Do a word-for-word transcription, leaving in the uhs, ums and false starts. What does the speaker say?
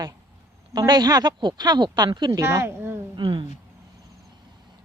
ต้องได้ห้าสักหกห้าหกตันขึ้นดิเนาะ ใช่เออ อืม